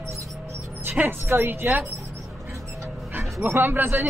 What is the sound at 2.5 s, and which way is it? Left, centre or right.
Dog, right.